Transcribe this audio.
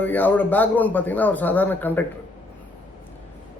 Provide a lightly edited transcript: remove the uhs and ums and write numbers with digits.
அவரோட பேக்ரவுண்ட் பார்த்தீங்கன்னா அவர் சாதாரண கண்டக்டர்.